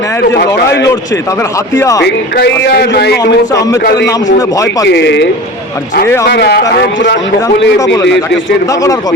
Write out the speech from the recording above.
ন্যায়ের যে লড়াই লড়ছে তাদের হাতিয়ার, সেই জন্য অমিত শাহ আম্বেদকরের নাম শুনে ভয় পাচ্ছে। আর যে আম্বেদকরের যে সংবিধান কথা বলে না, যাকে শ্রদ্ধা করার কথা।